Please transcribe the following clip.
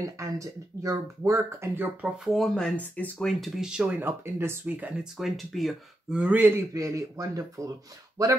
And your work and your performance is going to be showing up in this week, and it's going to be really, really wonderful. Whatever.